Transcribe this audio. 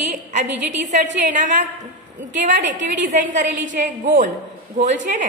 આ બીજી T shirt છે, એનામાં કેવી ડિઝાઇન કરેલી છે? ગોલ ગોલ છે ને?